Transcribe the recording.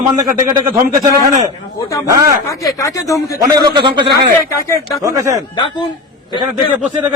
মান্নাকে ডেকে ডেকে ধমকেছেন এখানে। ওটা হ্যাঁ। কাকে কাকে ধমকে? অনেক লোককে ধমকেছেন এখানে। কাকে? ডাকুন। ধমকেছেন। ডাকুন। এখানে ডেকে বসে রেখে।